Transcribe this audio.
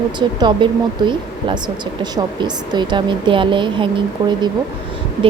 হচ্ছে টবের মতোই, প্লাস হচ্ছে একটা শপিস। তো এটা আমি দেয়ালে হ্যাঙ্গিং করে দিব।